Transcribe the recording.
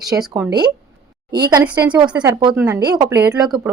చేసుకోండి. ఈ కన్సిస్టెన్సీ వస్తే సరిపోతుందండి. ఒక ప్లేట్లోకి ఇప్పుడు.